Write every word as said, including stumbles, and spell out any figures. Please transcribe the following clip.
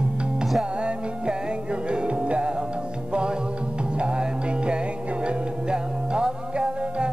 Tie me kangaroo down, boy. Tie me kangaroo down. All together now.